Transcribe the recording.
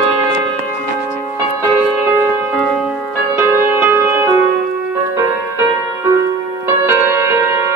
(no speech)